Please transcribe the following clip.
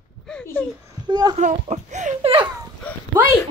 No. No. Wait!